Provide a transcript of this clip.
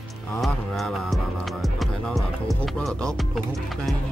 Đó, thành ra là có thể nói là thu hút rất là tốt, thu hút cái.